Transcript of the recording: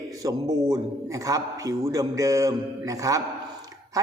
สมบูรณ์นะครับ ผิวเดิมๆนะครับ